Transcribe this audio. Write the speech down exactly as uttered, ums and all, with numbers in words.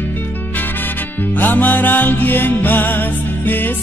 Amar a alguien más me